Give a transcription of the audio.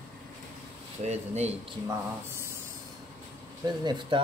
とりあえずね、行きます。とりあえずね、蓋。